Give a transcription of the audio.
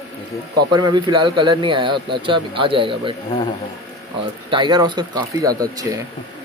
Copper में अभी फिलहाल कलर नहीं आया उतना अच्छा, अभी आ जाएगा बट। और टाइगर ऑस्कर काफ़ी ज़्यादा अच्छे हैं।